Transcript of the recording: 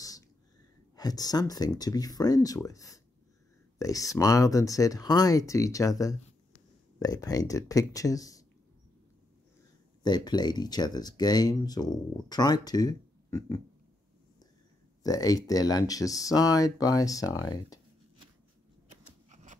Had something to be friends with. They smiled and said hi to each other. They painted pictures. They played each other's games, or tried to. They ate their lunches side by side.